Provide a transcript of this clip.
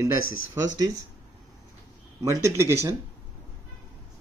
Indices. First is multiplication.